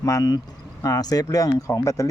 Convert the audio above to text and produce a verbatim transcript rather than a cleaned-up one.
มัน save เรื่องของแบตเตอรี่